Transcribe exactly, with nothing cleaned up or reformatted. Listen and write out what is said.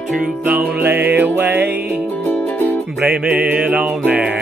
Truth only way. Blame it on that.